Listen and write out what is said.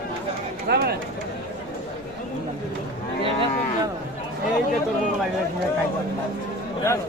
এই যে তোর।